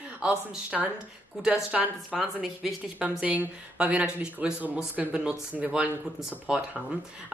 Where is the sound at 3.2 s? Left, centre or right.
Centre.